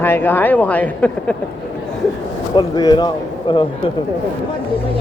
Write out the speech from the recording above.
ให้ก็ให้บ่ให้ คนซื้อเนาะ คนสิบ่อย